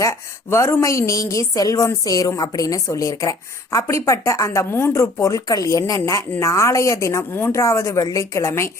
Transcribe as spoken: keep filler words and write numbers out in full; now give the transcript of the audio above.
வறுமை நீங்கி செல்வம் சேரும் அப்படின்னு சொல்லியிருக்கிறேன். அப்படிப்பட்ட அந்த மூன்று பொருட்கள் என்னென்ன, நாளைய தினம் மூன்றாவது வெள்ளிக்கிழமை.